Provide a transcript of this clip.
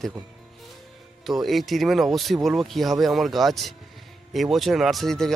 দেখুন, তো এই ট্রিটমেন্ট অবশ্যই বলবো কীভাবে আমার গাছ এই বছরে নার্সারি থেকে।